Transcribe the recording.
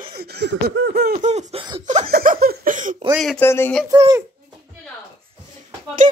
What are you turning into?